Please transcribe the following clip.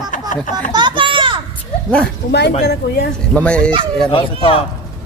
Na. Kumain ka na, kuya. Mamaya is, ano. Tapos ito.